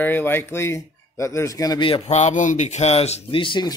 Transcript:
Very likely that there's going to be a problem because these things